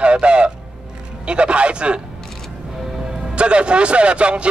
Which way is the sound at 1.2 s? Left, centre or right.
Right.